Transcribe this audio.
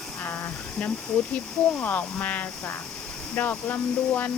น้ำพุที่พุ่งออกมาจากดอกลำดวน